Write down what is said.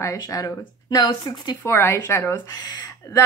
Eyeshadows. No, 64 eyeshadows.